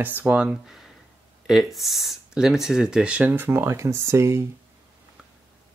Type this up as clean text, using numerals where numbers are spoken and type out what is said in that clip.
This one, it's limited edition from what I can see.